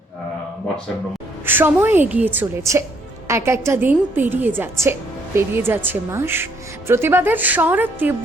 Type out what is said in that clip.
WhatsApp number. সময় এগিয়ে চলেছে, এক একটা দিন পেরিয়ে যাচ্ছে, পেরিয়ে যাচ্ছে মাস। প্রতিবাদের স্বর তীব্র।